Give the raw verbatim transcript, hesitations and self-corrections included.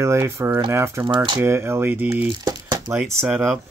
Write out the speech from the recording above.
Relay for an aftermarket L E D light setup.